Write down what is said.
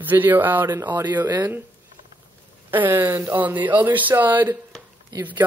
Video out and audio in. And on the other side, you've got